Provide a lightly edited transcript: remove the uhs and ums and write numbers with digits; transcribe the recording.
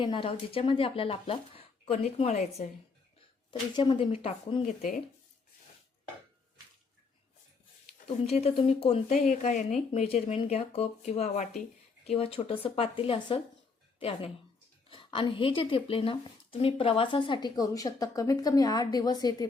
घेणार आहोत, ज्याच्यामध्ये आपल्याला आपला कणिक मळायचं आहे. तर याच्यामध्ये मी टाकून घेते. तुमच्या इथं तुम्ही कोणत्याही एका याने मेजरमेंट घ्या, कप किंवा वाटी किंवा छोटंसं पातेले असेल त्याने. आणि हे जे थेपले ना, तुम्ही प्रवासासाठी करू शकता. कमीत कमी 8 दिवस हे.